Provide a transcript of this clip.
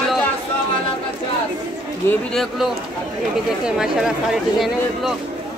ये भी देख लो, ये भी देखें माशाल्लाह सारे डिजाइन देख लो।